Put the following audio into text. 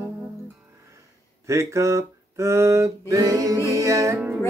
Pick up the baby and